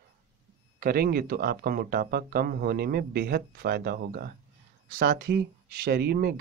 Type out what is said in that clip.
करेंगे तो आपका मोटापा कम होने में बेहद फ़ायदा होगा। साथ ही शरीर में।